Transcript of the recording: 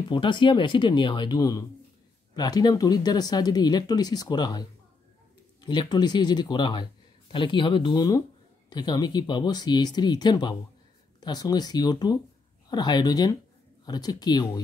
Potassium acetate নেওয়া হয় 2 অণু, প্লাটিনাম তড়িৎদ্বারের সাহায্যে যদি ইলেকট্রোলিসিস করা হয়, ইলেকট্রোলিসিস যদি করা হয় তাহলে কি হবে, 2 অণু থেকে আমি কি পাবো, CH3 ethane পাবো, তার সঙ্গে CO2 আর হাইড্রোজেন আর হচ্ছে KOH।